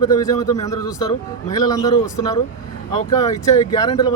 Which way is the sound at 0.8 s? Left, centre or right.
Left.